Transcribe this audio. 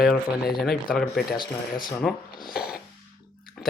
వేసాను. ఇప్పుడు తలగడ పెట్టి వేస్తున్నాను.